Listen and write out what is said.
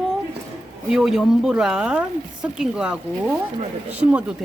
요 연보라 섞인 거하고 심어도.